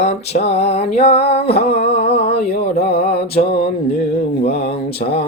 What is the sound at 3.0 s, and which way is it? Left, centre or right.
Music, left.